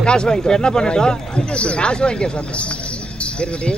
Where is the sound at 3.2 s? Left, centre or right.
Left.